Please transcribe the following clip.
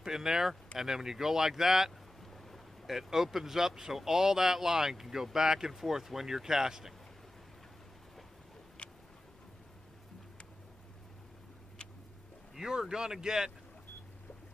In there, and then when you go like that, it opens up so all that line can go back and forth when you're casting. You're gonna get